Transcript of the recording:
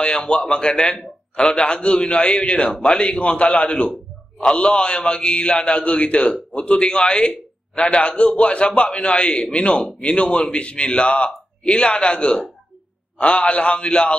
Yang buat makanan, kalau dahaga minum air macam mana? Balik ke Allah Ta'ala dulu. Allah yang bagi hilang dahaga kita. Untuk tengok air, nak dahaga, buat sebab minum air. Minum. Minum pun bismillah. Hilang dahaga. Ha, alhamdulillah.